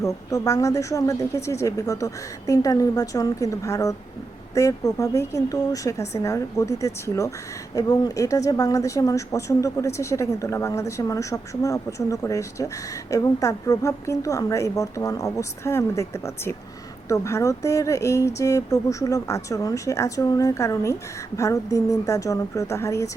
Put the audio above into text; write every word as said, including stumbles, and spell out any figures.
হোক। তো বাংলাদেশেও আমরা দেখেছি যে বিগত তিনটা নির্বাচন কিন্তু ভারতের প্রভাবেই কিন্তু শেখ হাসিনার গদিতে ছিল এবং এটা যে বাংলাদেশের মানুষ পছন্দ করেছে সেটা কিন্তু না, বাংলাদেশের মানুষ সবসময় অপছন্দ করে এসেছে এবং তার প্রভাব কিন্তু আমরা এই বর্তমান অবস্থায় আমরা দেখতে পাচ্ছি। তো ভারতের এই যে প্রভুসুলভ আচরণ, সেই আচরণের কারণেই ভারত দিন দিন তার জনপ্রিয়তা হারিয়েছে।